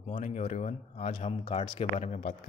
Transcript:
Morning everyone, आज हम cards के बारे में बात।